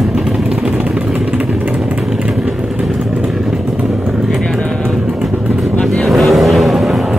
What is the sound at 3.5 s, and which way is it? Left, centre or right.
Vehicle, centre.